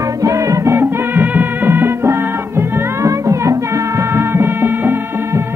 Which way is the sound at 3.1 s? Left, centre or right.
Right.